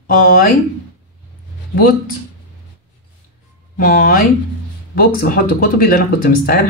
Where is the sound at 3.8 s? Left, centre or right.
Left.